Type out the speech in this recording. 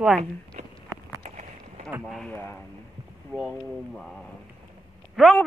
One. 啱唔啱㗎？Wrong room 啊！ Wrong.